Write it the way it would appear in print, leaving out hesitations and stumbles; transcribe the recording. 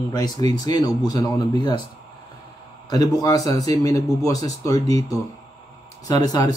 Rice grains ngayon, naubusan ako ng bigas. Kinabukasan, kasi may nagbubukas na store dito, sari-sari.